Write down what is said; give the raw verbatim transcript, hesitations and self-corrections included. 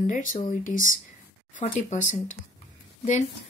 So it is forty percent. Then